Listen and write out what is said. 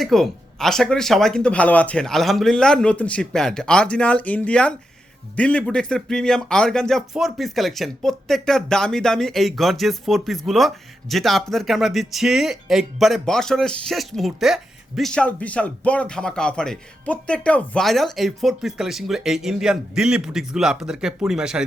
আলাইকুম। আশা করি সবাই কিন্তু ভালো আছেন। আলহামদুলিল্লাহ, নতুন শিপমেন্ট অরিজিনাল ইন্ডিয়ান দিল্লি বুটিক্সের premium organza 4 piece collection. প্রত্যেকটা দামি দামি এই গর্জিয়াস 4 পিসগুলো যেটা আপনাদেরকে আমরা দিচ্ছি একবারে বছরের শেষ মুহূর্তে বিশাল বিশাল বড় ধামাকা অফারে। প্রত্যেকটা ভাইরাল এই 4 পিস কালেকশনগুলো, এই ইন্ডিয়ান দিল্লি বুটিক্সগুলো আপনাদেরকে পূর্ণিমা শাড়ি।